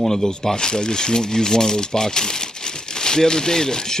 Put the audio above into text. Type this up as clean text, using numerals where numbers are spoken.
One of those boxes. I just use one of those boxes the other day to